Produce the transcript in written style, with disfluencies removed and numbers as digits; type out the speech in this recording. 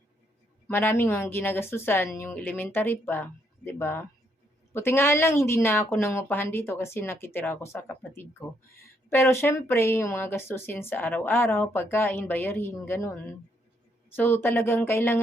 Maraming mga ginagastusan yung elementary pa, 'di ba? Buti nga lang hindi na ako nangupahan dito kasi nakitira ako sa kapatid ko. Pero syempre, yung mga gastusin sa araw-araw, pagkain, bayarin, ganun. So talagang kailangan.